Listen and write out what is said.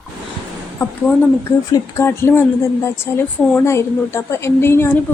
അപ്പോൾ നമുക്ക് ഫ്ലിപ്കാർട്ടിൽ വന്നത് എന്താ വെച്ചാൽ ഫോണായിരുന്നു കേട്ടോ. അപ്പോൾ ഞാനിപ്പോൾ.